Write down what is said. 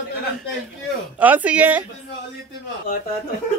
Thank you. Oh, sige. Ulitin mo, ulitin mo.